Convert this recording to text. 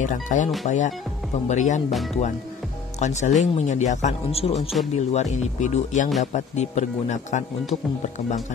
Rangkaian upaya pemberian bantuan. Konseling menyediakan unsur-unsur di luar individu yang dapat dipergunakan untuk memperkembangkan.